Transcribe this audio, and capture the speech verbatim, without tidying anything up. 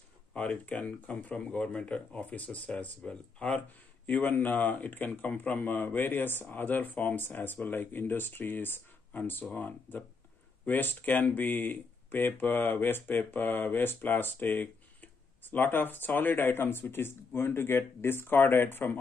or it can come from government offices as well, or even uh, it can come from uh, various other forms as well, like industries and so on. The waste can be paper, waste paper, waste plastic, lot of solid items which is going to get discarded from.